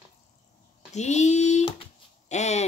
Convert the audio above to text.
The end.